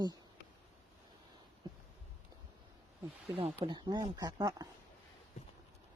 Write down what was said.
พี่น้องพุ่นน่ะงามคักเนาะ